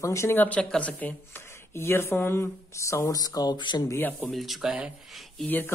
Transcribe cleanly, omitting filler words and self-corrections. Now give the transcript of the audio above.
Functioning आप check कर सकते हैं। ईयरफोन साउंड्स का ऑप्शन भी आपको मिल चुका है। ईयर।